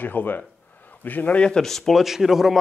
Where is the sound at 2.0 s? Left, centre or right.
Centre.